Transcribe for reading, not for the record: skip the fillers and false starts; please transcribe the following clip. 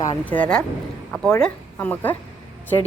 കാണിച്ചു തരാം. അപ്പോൾ നമുക്ക് ചെടി.